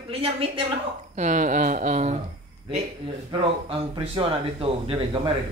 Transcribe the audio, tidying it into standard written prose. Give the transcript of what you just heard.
Linear meter na mo. Ah. Pero ang presyo na dito dire gamay ra.